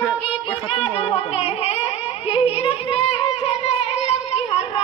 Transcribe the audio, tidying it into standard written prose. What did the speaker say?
की बुनियाद हो गए हैं। यही रखते हैं इल्म की हर।